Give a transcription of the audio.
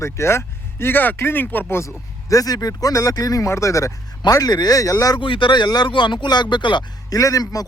ಅದಕ್ಕೆ ಈಗ cleaning purpose JCB ಇಟ್ಕೊಂಡು ಎಲ್ಲ ಕ್ಲೀನಿಂಗ್ ಮಾಡ್ತಾ ಇದ್ದಾರೆ. ಮಾಡಲಿ ರೀ, ಎಲ್ಲರಿಗೂ ಈ ಥರ ಎಲ್ಲರಿಗೂ ಅನುಕೂಲ ಆಗಬೇಕಲ್ಲ. ಇಲ್ಲೇ ನಿಮ್ಮ.